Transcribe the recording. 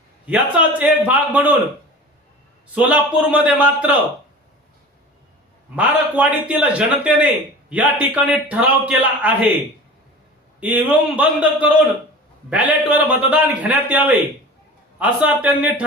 याचाच एक भाग म्हणून सोलापूरमध्ये मात्र मारकवाडीतील जनतेने या ठिकाणी ठराव केला आहे. ईव्हीएम बंद करून बॅलेटवर मतदान घेण्यात यावे असा त्यांनी.